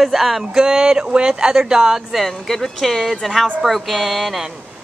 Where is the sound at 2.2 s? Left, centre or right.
Centre.